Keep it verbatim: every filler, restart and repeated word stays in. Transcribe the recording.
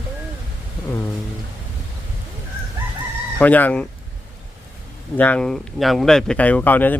อืม พอย่าง ย่างย่างบ่ได้ไปไกลกว่าเก่าเนี่ย.